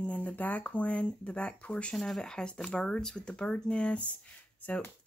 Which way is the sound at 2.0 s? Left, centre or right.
Centre.